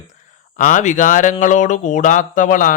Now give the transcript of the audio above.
ആ വികാരങ്ങളോട് കൂടാത്തവളാണ്.